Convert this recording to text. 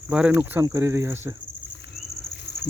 ભારે નુકસાન કરી રહ્યા છે.